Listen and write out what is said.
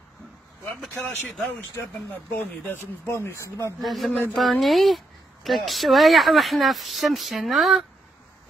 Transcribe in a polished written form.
وعمك رشيد ها واش جاب لنا bonnet، لازم bonnet، خدمة bonnet. لازم ال bonnet. 3 سوايع وحنا في الشمس هنا.